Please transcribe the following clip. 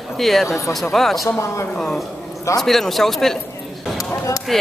Det er, at man får sig rørt og spiller nogle sjove spil. Det